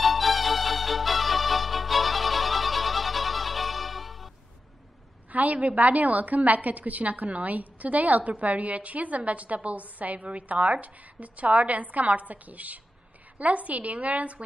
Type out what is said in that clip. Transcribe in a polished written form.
Hi everybody and welcome back at Cucina con Noi. Today I'll prepare you a cheese and vegetable savory tart, the chard and scamorza quiche. Let's see the ingredients we